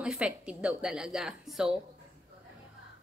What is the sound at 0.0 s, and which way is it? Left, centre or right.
Speech, centre.